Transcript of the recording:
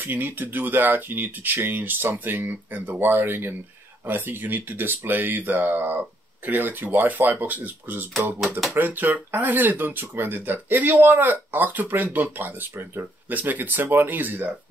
If you need to do that, you need to change something in the wiring, and I think you need to display the Creality Wi-Fi box is because it's built with the printer. And I really don't recommend it that. If you want an Octoprint, don't buy this printer. Let's make it simple and easy that.